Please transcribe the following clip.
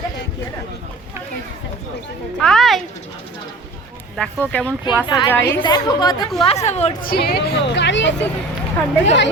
আয়। দেখো কেমন কুয়াশা গাইস। দেখো কত কুয়াশা পড়ছে। গাড়ি এসে।